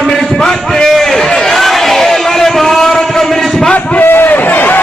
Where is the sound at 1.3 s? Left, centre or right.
Centre.